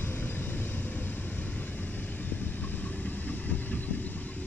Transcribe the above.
(no speech)